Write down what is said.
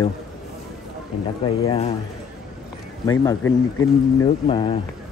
Thành ra coi mấy mà cái nước mà.